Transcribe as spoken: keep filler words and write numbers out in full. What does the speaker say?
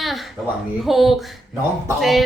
ระหว่างนี้ หก น้องต่อ เจ็ด